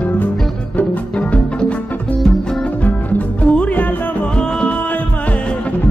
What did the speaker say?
Buur Yàlla mooy maye.